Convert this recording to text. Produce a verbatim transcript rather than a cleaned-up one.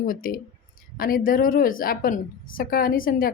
होते. आणि दररोज आपण सकाळ आणि संध्याकाळ.